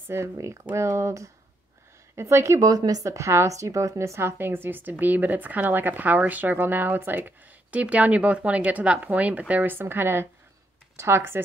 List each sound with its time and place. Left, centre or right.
0.1 s speech: right
2.7 s a woman's voice: right